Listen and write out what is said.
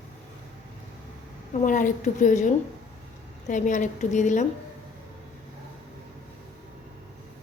আমার আরেকটু প্রয়োজন, তাই আমি আরেকটু দিয়ে দিলাম।